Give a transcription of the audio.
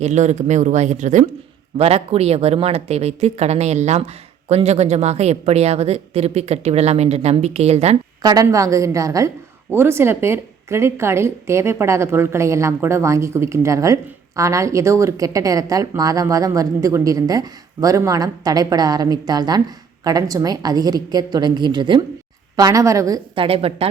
எல்லோருக்குமே உருவாகின்றது. வரக்கூடிய வருமானத்தை வைத்து கடனை எல்லாம் கொஞ்சம் கொஞ்சமாக எப்படியாவது திருப்பி கட்டிவிடலாம் என்ற நம்பிக்கையில் தான் கடன் வாங்குகின்றார்கள். ஒரு சில பேர் கிரெடிட் கார்டில் தேவைப்படாத பொருட்களை எல்லாம் கூட வாங்கி குவிக்கின்றார்கள். ஆனால் ஏதோ ஒரு கெட்ட நேரத்தால் மாதம் மாதம் வந்து கொண்டிருந்த வருமானம் தடைப்பட ஆரம்பித்தால்தான் கடன் சுமை அதிகரிக்க தொடங்குகின்றது. பணவரவு தடைபட்டால்.